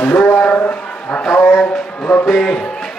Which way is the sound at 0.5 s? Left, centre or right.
Left.